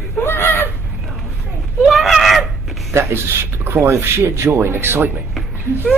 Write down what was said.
That is a cry of sheer joy and excitement.